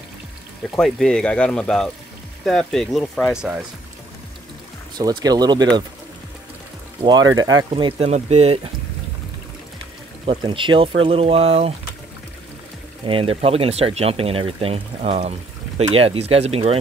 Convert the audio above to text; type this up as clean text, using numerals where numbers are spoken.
They're quite big. I got them about that big, little fry size. So let's get a little bit of water to acclimate them a bit. Let them chill for a little while. And they're probably going to start jumping and everything. But yeah, these guys have been growing.